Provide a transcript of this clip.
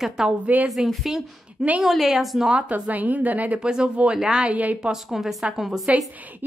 Talvez, enfim. Nem olhei as notas ainda, né? Depois eu vou olhar e aí posso conversar com vocês.